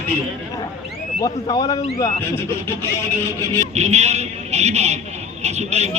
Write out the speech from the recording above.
बस जावं लागेल तुझा. त्यांचं कौतुक करावं तेवढं कमी. प्रीमियर अलिबाग हा सुद्धा एक.